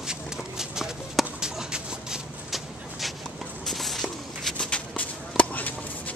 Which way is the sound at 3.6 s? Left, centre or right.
Centre.